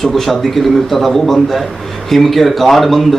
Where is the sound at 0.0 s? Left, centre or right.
Centre.